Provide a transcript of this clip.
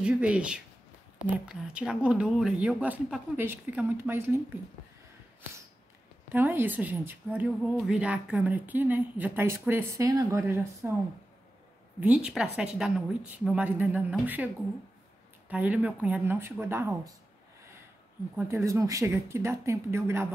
De Veja, né? Pra tirar gordura. E eu gosto de limpar com Veja, que fica muito mais limpinho. Então é isso, gente. Agora eu vou virar a câmera aqui, né? Já tá escurecendo, agora já são 20 para 7 da noite. Meu marido ainda não chegou. Tá? Ele e meu cunhado não chegou da roça. Enquanto eles não chegam aqui, dá tempo de eu gravar.